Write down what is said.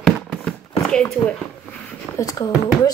Let's get into it. Let's go. Where's